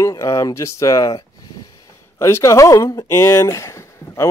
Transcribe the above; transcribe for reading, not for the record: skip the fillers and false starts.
I just got home and I